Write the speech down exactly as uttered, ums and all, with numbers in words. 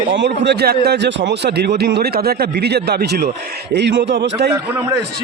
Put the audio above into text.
অমরপুরের যে একটা যে সমস্যা দীর্ঘদিন ধরে তাদের একটা ব্রিজের দাবি ছিল, এই মতো অবস্থায় এখন আমরা এসেছি।